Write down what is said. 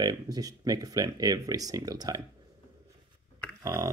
You should make a flame every single time.